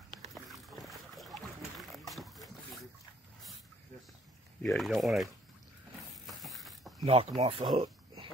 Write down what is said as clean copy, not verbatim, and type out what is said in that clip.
Yeah, you don't want to knock them off the hook.